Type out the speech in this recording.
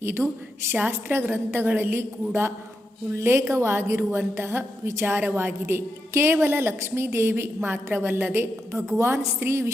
ಇದು ಶಾಸ್ತ್ರ ಗ್ರಂಥಗಳಲ್ಲಿ ಕೂಡ ಉಲ್ಲೇಖವಾಗಿರುವಂತಹ ವಿಚಾರವಾಗಿದೆ. ಕೇವಲ ಲಕ್ಷ್ಮೀದೇವಿ ಮಾತ್ರವಲ್ಲದೆ ಭಗವಾನ್ ಶ್ರೀ.